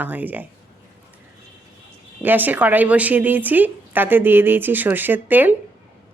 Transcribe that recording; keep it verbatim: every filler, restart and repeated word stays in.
হয়ে যায়। গ্যাসে কড়াই বসিয়ে দিয়েছি, তাতে দিয়ে দিয়েছি সর্ষের তেল।